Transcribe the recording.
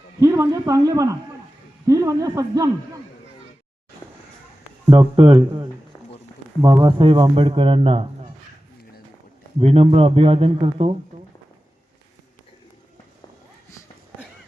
शील म्हणजे चांगलेपणा, शील म्हणजे सज्जन. डॉक्टर बाबासाहेब आंबेडकरांना विनम्र अभिवादन करतो.